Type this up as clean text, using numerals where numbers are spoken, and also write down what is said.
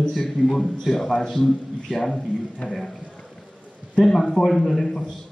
Til at give mod til at rejse ud i fjerne dele af verden. Den mangfoldighed og den.